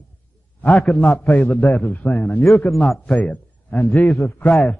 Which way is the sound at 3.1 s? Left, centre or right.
Centre.